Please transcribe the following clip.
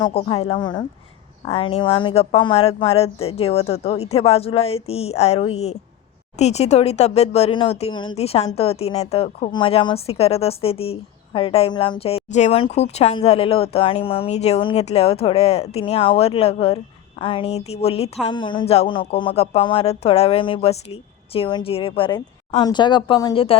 नको खायला म्हणून. आणि मग आम्ही गप्पा मारत मारत जेवत होतो. इथे बाजूला आहे ती आरोही आहे. तिची थोडी तब्येत बरी नव्हती म्हणून ती शांत होती, नाही तर खूप मजा मस्ती करत असते ती हर टाईमला. आमच्या जेवण खूप छान झालेलं होतं आणि मग मी जेवून घेतल्यावर थोड्या तिने आवरलं घर आणि ती बोलली थांब म्हणून, जाऊ नको. मग गप्पा मारत थोडा वेळ मी बसली जेवण जिरेपर्यंत. आमच्या गप्पा म्हणजे त्या.